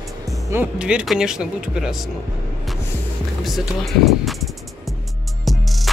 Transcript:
Ну, дверь, конечно, будет упираться, но как без этого.